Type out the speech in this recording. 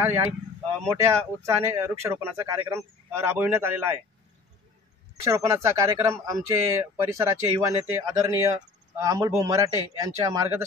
या मोठ्या उत्साहाने वृक्षारोपणाचा कार्यक्रम राबविण्यात आलेला आहे. वृक्षारोपणाचा कार्यक्रम आमचे परिसराचे युवा नेते आदरणीय अमोलभाऊ मराठे यांच्या मार्गदर्शन.